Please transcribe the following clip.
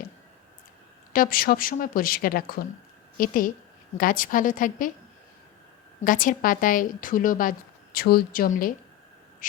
টব সবসময় পরিষ্কার রাখুন, এতে গাছ ভালো থাকবে। গাছের পাতায় ধুলো বা ঝোল জমলে।